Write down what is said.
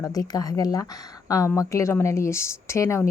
ಮಾಡೋದಕ್ಕಾಗಲ್ಲ. ಮಕ್ಕಳಿರೋ ಮನೇಲಿ ಎಷ್ಟೇ ನಾವು.